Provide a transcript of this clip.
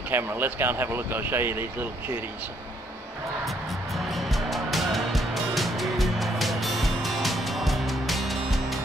Camera. Let's go and have a look. I'll show you these little cuties.